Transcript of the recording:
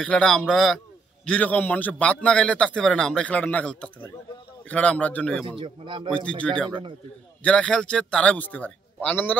এই খেলাটা আমরা যেরকম মানুষের ভাত না খাইলে থাকতে পারে না, আমরা এই খেলাটা না খেলতে থাকতে পারি না। এই খেলাটা আমরা জন্য এমন ঐতিহ্য, এটা আমরা যারা খেলছে তারাই বুঝতে পারে। আনন্দটা।